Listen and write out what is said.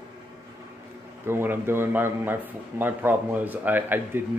Doing what I'm doing. My problem was I didn't